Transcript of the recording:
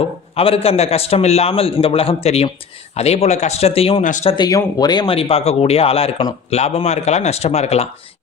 அவருக்கு அந்த கஷ்டம் இல்லாமல் இந்த உலகம் தெரியும். அதே போல் கஷ்டத்தையும் நஷ்டத்தையும் ஒரே மாதிரி பார்க்கக்கூடிய ஆளாக இருக்கணும். லாபமாக இருக்கலாம், நஷ்டமாக இருக்கலாம்.